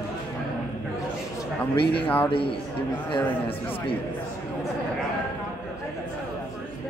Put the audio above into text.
I'm reading out the repairing as we speak.